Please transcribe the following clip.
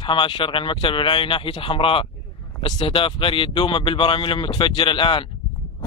حماة الشرقي، المكتب الإعلامي ناحية الحمراء، استهداف قرية دومة بالبراميل المتفجرة الآن.